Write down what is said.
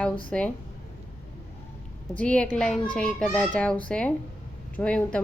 આવશે. હજી એક લાઈન છે એ કદાચ આવશે. જોયું.